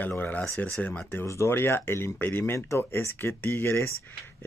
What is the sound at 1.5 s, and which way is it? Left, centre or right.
Speech, left.